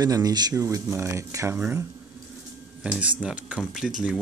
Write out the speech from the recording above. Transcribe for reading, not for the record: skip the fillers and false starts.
An issue with my camera and it's not completely.